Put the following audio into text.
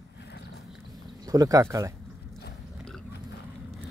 फुल काकळ आहे.